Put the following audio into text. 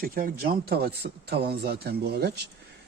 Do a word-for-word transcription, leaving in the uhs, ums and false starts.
Çeker. Cam tavan zaten bu araç.